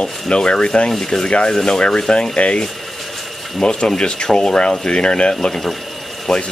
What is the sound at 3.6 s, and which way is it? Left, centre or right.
Speech, left.